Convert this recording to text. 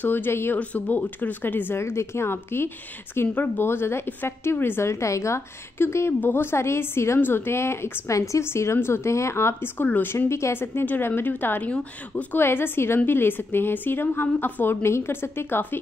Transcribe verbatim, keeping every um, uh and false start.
सो जाइए और सुबह उठकर उसका रिज़ल्ट देखें, आपकी स्किन पर बहुत ज़्यादा इफ़ेक्टिव रिज़ल्ट आएगा। क्योंकि बहुत सारे सीरम्स होते हैं, एक्सपेंसिव सीरम्स होते हैं, आप इसको लोशन भी कह सकते हैं, जो रेमेडी बता रही हूँ उसको as a serum भी ले सकते हैं। सीरम हम अफोर्ड नहीं कर सकते, काफ़ी।